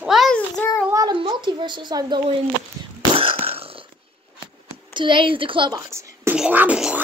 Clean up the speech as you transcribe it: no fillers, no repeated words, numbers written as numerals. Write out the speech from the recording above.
Why is there a lot of multiverses I'm going? Today is the Club Box.